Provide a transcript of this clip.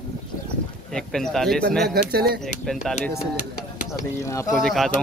1.45 में घर चले, 1.45 में। अभी मैं आपको दिखाता हूँ।